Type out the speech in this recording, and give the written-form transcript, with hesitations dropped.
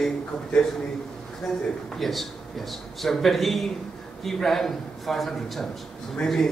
Computationally expensive. Yes, yes. So, but he ran 500 terms. So maybe.